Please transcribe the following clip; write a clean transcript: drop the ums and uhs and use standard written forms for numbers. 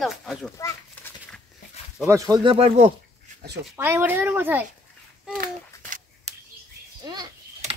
আসো বাবা, সজনে পারবো, আসো। পানি ভরে গেল মাথায়।